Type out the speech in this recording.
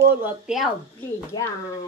Los piav hauv plig thiab.